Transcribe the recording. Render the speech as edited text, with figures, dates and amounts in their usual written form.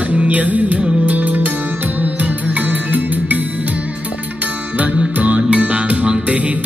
Nhớ nhau vẫn còn bàng hoàng tê.